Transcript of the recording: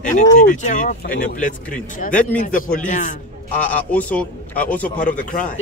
And a DVD and a flat screen. That means the police are also part of the crime.